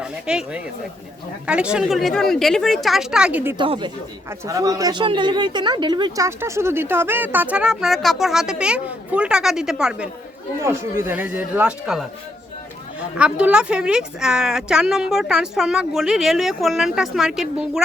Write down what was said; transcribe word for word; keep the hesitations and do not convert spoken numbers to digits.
এই কালেকশনগুলো নিতে পারেন। ডেলিভারি চার্জটা আগে দিতে হবে। আচ্ছা, full cash on ডেলিভারিতে না, ডেলিভারি চার্জটা শুধু দিতে হবে। তাছাড়া আপনারা কাপড় হাতে পেয়ে ফুল টাকা দিতে পারবেন। কোনো অসুবিধা নেই। যে last colour. Abdullah fabrics, চার নম্বর ট্রান্সফরমার গলি, রেলওয়ে কল্যাণ ট্রাস্ট মার্কেট, বগুড়া।